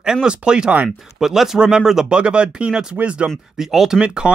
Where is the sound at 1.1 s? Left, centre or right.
Centre.